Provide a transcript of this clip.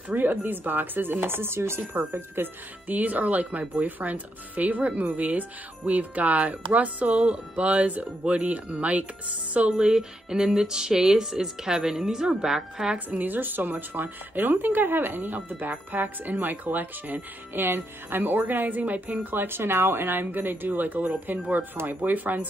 Three of these boxes, and this is seriously perfect because these are like my boyfriend's favorite movies. We've got Russell, Buzz, Woody, Mike, Sully, and then the Chase is Kevin. And these are backpacks, and these are so much fun. I don't think I have any of the backpacks in my collection, and I'm organizing my pin collection out, and I'm gonna do like a little pin board for my boyfriend.